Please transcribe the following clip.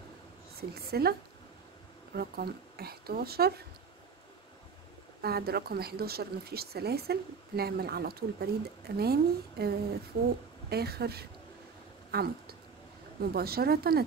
سلسلة رقم 11. بعد رقم 11 مفيش سلاسل، بنعمل على طول بريد امامي فوق آخر عمود مباشرة.